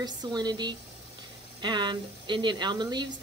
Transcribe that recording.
Salinity and Indian almond leaves.